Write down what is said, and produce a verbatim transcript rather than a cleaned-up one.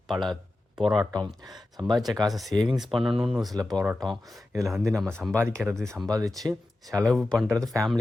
பல போராட்டம், சம்பாதிச்ச காசை சேவிங்ஸ் பண்ணணும்னு ஒரு சில போராட்டம். இதில் வந்து நம்ம சம்பாதிக்கிறது, சம்பாதிச்சு செலவு பண்ணுறது, ஃபேமிலி.